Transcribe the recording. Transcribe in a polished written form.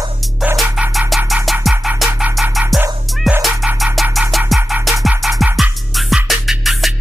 (no speech)